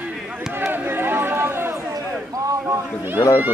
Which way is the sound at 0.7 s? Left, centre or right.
Right.